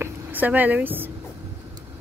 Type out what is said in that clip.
Ça va, Aloïs?